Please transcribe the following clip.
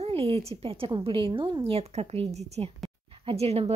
Ли эти 5 рублей, но нет, как видите. Отдельно.